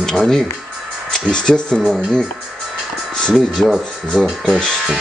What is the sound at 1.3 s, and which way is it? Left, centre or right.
Speech, centre.